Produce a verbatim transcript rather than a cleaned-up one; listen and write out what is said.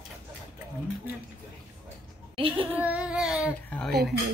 ហើយ។